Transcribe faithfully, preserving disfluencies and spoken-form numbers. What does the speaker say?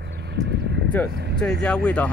这这一家味道。